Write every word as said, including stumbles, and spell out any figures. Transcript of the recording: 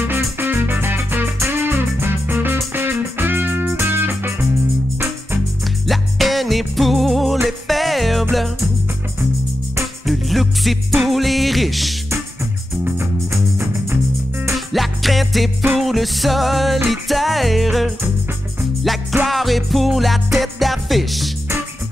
La haine est pour les faibles, le luxe est pour les riches. La crainte est pour le solitaire, la gloire est pour la tête d'affiche.